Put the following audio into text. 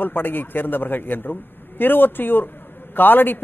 படையைச் சேர்ந்தவர்கள் என்றும் திருவொற்றியூர் காலடி.